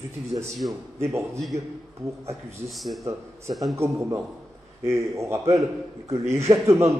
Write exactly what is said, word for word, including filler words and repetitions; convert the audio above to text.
Utilisations des bordigues pour accuser cette, cet encombrement. Et on rappelle que les éjectements.